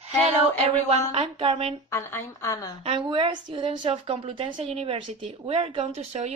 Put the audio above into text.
Hello everyone, I'm Carmen. And I'm Anna. And we are students of Complutense University. We are going to show you